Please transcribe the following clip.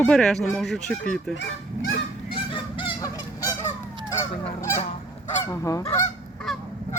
Обережно можу чіпіти. Ага.